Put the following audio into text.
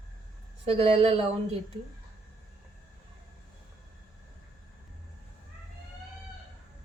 सगळ्याला लावून घेते.